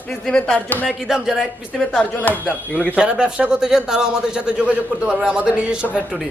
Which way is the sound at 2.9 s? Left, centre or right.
Centre.